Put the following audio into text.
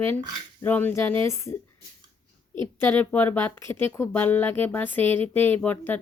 রমজানে ইফতারের পর ভাত খেতে খুব ভালো লাগে বা সেহরিতে এই ভর্তা।